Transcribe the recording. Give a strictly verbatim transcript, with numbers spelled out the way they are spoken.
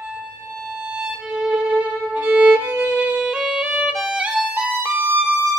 (no speech)